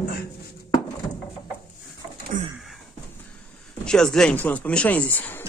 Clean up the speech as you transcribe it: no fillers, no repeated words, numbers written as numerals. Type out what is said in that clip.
Сейчас глянем, что у нас по Мишане здесь.